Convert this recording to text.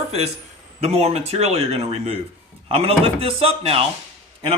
Surface, the more material you're going to remove. I'm going to lift this up now, and I'm